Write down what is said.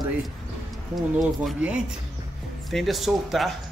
Aí com o novo ambiente, tende a soltar.